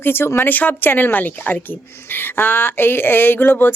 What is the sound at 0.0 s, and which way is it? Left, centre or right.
Speech, left.